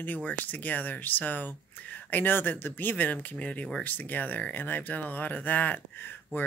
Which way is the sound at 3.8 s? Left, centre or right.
Left.